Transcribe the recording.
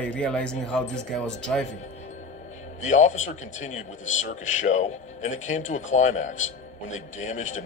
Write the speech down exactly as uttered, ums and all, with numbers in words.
Realizing how this guy was driving. The officer continued with his circus show, and it came to a climax when they damaged.